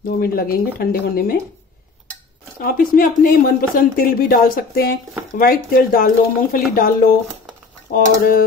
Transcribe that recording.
2 minute लगेंगे ठंडे होने में। आप इसमें अपने मनपसंद तिल भी डाल सकते हैं, वाइट तिल डाल लो, मूंगफली डाल लो और।